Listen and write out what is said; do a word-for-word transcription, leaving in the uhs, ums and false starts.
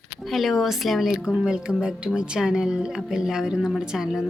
Hello, അസ്സലാമു അലൈക്കും. Welcome back to my channel. അപ്പോൾ എല്ലാവരും നമ്മുടെ ചാനലൊന്ന്